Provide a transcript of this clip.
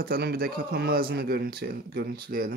Kapatalım, bir de kapanma hızını görüntüleyelim.